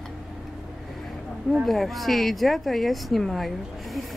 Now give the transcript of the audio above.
Ну да, все едят, а я снимаю.